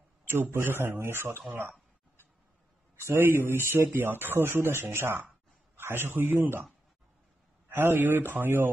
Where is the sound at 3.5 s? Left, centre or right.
Right.